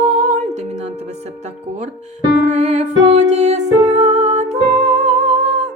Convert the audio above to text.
Домінантовий септакорд. Ре, фа, дієз, ля, до.